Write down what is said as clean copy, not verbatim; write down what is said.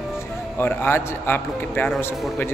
और आज आप लोग के प्यार और सपोर्ट पर।